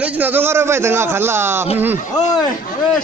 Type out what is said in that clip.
Na dong aro bai da nga khala.